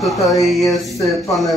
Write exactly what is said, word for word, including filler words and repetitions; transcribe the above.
Tutaj jest panem.